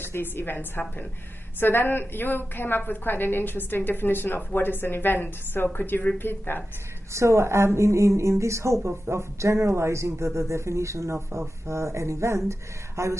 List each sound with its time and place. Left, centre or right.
0.0 s a woman's voice: left
7.2 s speech: right